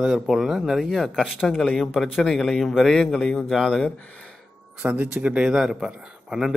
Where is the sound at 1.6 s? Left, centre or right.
Centre.